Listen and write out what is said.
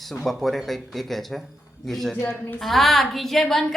શું બપોરે કંઈક એ કહે છે ગીઝર? હા, ગીઝર બંધ.